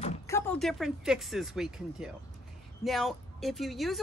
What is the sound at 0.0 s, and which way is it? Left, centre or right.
Speech, centre.